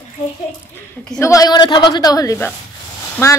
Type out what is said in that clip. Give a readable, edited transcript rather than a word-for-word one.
ꯑꯗꯨꯒ ꯑꯩꯉꯣꯟꯗ ꯊꯕꯛꯁꯨ ꯇꯧꯍꯜꯂꯤꯕ ꯃꯥꯅ꯫